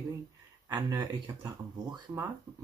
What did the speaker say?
En ik heb daar een vlog gemaakt.